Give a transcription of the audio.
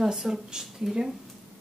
44.